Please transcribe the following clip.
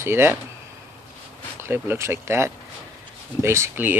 See that? Clip looks like that. And basically